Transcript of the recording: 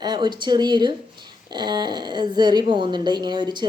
ഒരു ചെറിയൊരു സെറി പോകുന്നുണ്ട്. ഇങ്ങനെ ഒരു.